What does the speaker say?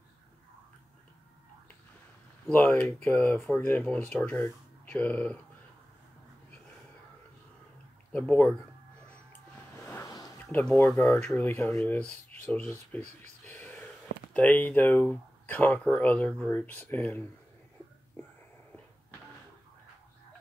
Like, for example, in Star Trek, the Borg. The Borg are truly communist social species. They, though, conquer other groups and